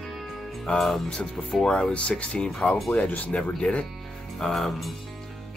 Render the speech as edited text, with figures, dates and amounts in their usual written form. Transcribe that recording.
Since before I was 16, probably. I just never did it.